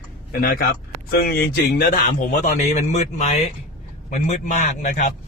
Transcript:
นะครับ ซึ่งจริงๆถ้าถามผมว่าตอนนี้มันมืดไหม มันมืดมากนะครับ